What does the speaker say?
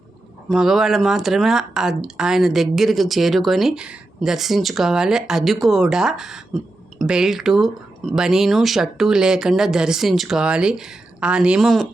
మగవాళ్ళు మాత్రమే ఆయన దగ్గరికి చేరుకొని దర్శించుకోవాలి. అది కూడా బెల్టు, బనీను, షర్టు లేకుండా దర్శించుకోవాలి. ఆ నియమం.